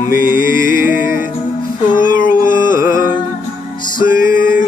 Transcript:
Me for one. Sing.